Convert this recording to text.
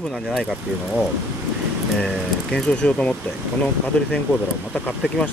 夫なんじゃないかっていうのを、検証しようと思って、この蚊取り線香皿をまた買ってきました。